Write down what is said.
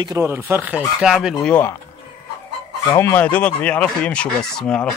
يجري ورا الفرخة يتكعبل ويقع، فهم يا دوبك بيعرفوا يمشوا بس ما يعرفوا.